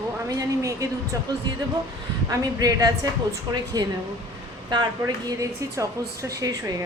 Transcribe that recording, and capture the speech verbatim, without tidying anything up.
আমি জানি মেয়েকে দুধ চকোস দিয়ে দেবো, আমি ব্রেড আছে পোচ করে খেয়ে নেবো। তারপরে গিয়ে দেখছি চকোসটা শেষ হয়ে গেছে।